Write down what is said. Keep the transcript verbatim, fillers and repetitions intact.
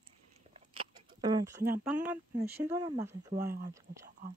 이런 그냥 빵 만드는 신선한 맛을 좋아해가지고 제가.